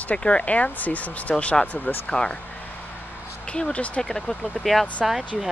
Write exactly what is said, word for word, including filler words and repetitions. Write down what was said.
Sticker and see some still shots of this car. Okay, we're just taking a quick look at the outside. You have